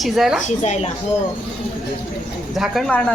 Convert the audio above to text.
शिजायला. शिजायला हो. झाकण मारणार.